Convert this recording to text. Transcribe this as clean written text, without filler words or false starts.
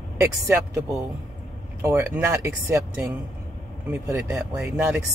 acceptable or not accepting, let me put it that way, not